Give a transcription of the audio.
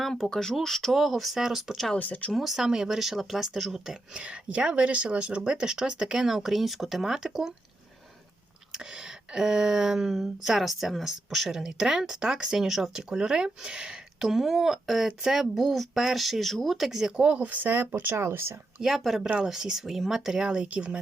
Покажу, з чого все розпочалося, чому саме я вирішила плести жгути. Я вирішила зробити щось таке на українську тематику. Зараз це в нас поширений тренд, так, синьо-жовті кольори. Тому це був перший жгутик, з якого все почалося. Я перебрала всі свої матеріали, які в мене.